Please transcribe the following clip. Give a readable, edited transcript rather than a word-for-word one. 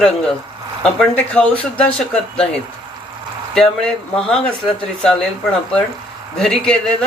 रंग आपण ते खाऊ सुद्धा शकत नाहीत. त्यामुळे महाग असलं तरी चालेल, पण आपण घरी केलेलं.